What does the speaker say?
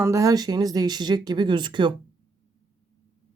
Anda her şeyiniz değişecek gibi gözüküyor.